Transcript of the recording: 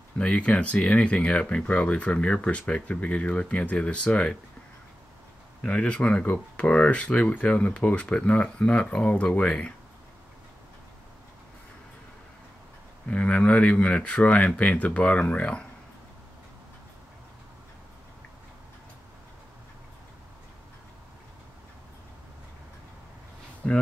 Now you can't see anything happening probably from your perspective because you're looking at the other side. Now I just want to go partially down the post, but not all the way. And I'm not even going to try and paint the bottom rail. Now